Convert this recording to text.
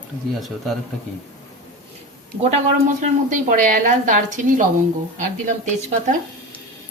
কি আছে ওটা? আরেকটা কি? গোটা গরম মশলার মধ্যেই পড়ে এলাচ, দারচিনি, লবঙ্গ। আর দিলাম তেজপাতা।